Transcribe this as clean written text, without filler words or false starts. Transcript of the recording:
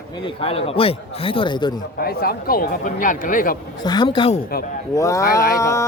แม่นี่ขายแล้วครับ เว้ยขายเท่าไหร่ตัวนี้ ขาย39ครับเพิ่นญาติกันเลยครับ 39 ครับ ว้า ขายหลายครับ